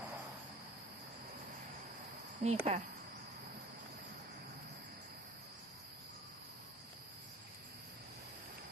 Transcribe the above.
นี่ค่ะ